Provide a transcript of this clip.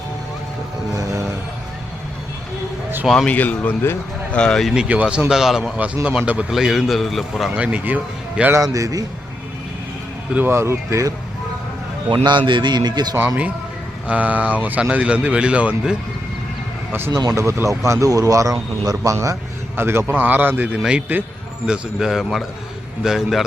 சுவாமிகள் வந்து இன்றைக்கி வசந்த மண்டபத்தில் எழுந்தருள போகிறாங்க. இன்றைக்கி 7ஆம் தேதி திருவாரூர் தேர், 1ஆம் தேதி இன்றைக்கி சுவாமி அவங்க சன்னதியிலேருந்து வெளியில் வந்து வசந்த மண்டபத்தில் உட்காந்து ஒரு வாரம் அங்கே இருப்பாங்க. அதுக்கப்புறம் 6ஆம் தேதி நைட்டு இந்த இந்த இந்த இந்த.